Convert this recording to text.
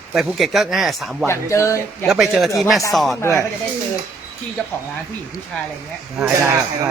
ไปภูเก็ตก็ง่าย3 วัน อยากเจอ แล้วไปเจอที่แม่สอดด้วย ก็จะได้เจอที่เจ้าของร้านผู้หญิงผู้ชายอะไรเงี้ย ได้ได้ครับ